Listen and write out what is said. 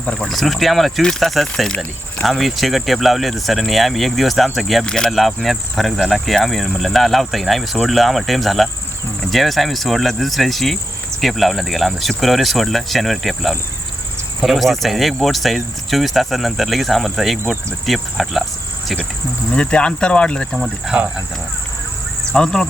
फरक पडला? सृष्टी आम्हाला 24 तासात साईज झाली. आम्ही चेगट टेप लावले होते सरांनी. आम्ही एक दिवस आमचा गॅप गेला, लावण्यात फरक झाला की आम्ही म्हणलं लावता येईल. आम्ही सोडलं, आम्हाला टाईम झाला. ज्यावेळेस आम्ही सोडलं, दुसऱ्या दिवशी टेप लावण्यात गेला. आमचा शुक्रवारी सोडलं, शनिवारी टेप लावलं. व्यवस्थित साईज, एक बोट साईज 24 तासानंतर लगेच आम्हाला एक बोट टेप फाटला असं चिकट टेप. म्हणजे ते अंतर वाढलं त्याच्यामध्ये. हा, अंतर वाढलं. अजून तुला.